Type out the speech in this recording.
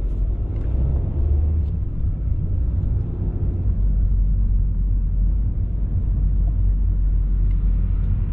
(no speech)